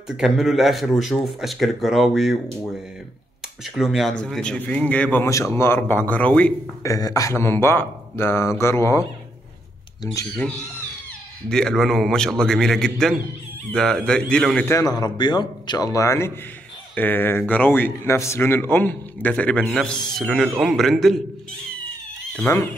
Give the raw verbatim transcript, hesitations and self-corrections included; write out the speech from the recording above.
تكملوا الآخر وشوف اشكال الجراوي و- وشكلهم يعني زي ما أنتم والدنيا. شايفين جايبه ما شاء الله أربع جراوي آه، أحلى من بعض. ده جروه اهو زي ما أنتم شايفين، دي ألوانه ما شاء الله جميلة جدا. ده, ده دي لو نتاية أنا هربيها ان شاء الله يعني. آه، جراوي نفس لون الام، ده تقريبا نفس لون الام brindle، تمام.